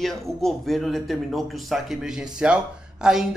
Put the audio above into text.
O governo determinou que o saque emergencial ainda